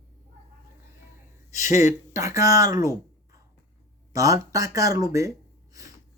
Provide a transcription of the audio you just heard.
সে টাকার লোভ, তার টাকার লোভে।